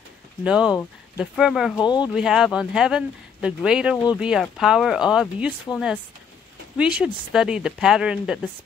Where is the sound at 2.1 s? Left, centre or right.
Centre.